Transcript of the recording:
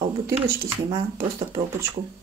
А у бутылочки снимаю просто пробочку.